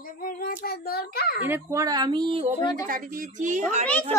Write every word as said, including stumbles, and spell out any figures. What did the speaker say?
এনে কড় আমি ওভেনটা চালিয়ে দিয়েছি। আর এখানে।